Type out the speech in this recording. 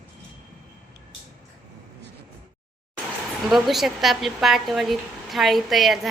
बघू शकता, आपली पाटवडी थाळी तयार झाली.